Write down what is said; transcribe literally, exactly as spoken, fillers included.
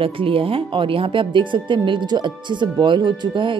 रख लिया है। और यहाँ पे आप देख सकते हैं मिल्क जो अच्छे से बॉईल हो चुका है।